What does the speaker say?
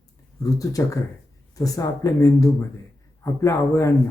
ऋतुचक्र आहे, तसं आपल्या मेंदूमध्ये आपल्या अवयवांना.